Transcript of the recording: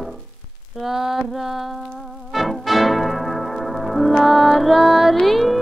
Ra ra la ra.